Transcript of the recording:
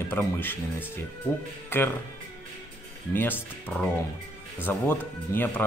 Промышленности «Укрместпром», завод Днепро.